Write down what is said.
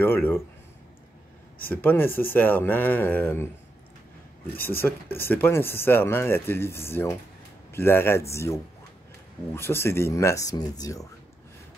Là, c'est pas nécessairement c'est ça, c'est pas nécessairement la télévision puis la radio, ou ça, c'est des mass médias.